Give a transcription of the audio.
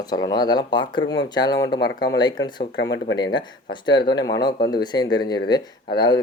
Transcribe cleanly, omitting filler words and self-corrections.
சொல்லணும். அதெல்லாம் பார்க்குறதுக்கு சேனலை மட்டும் மறக்காமல் like and subscribe மட்டும் பண்ணிடுங்க. ஃபஸ்ட்டு எடுத்தோடனே மனோவுக்கு வந்து விஷயம் தெரிஞ்சிருது. அதாவது.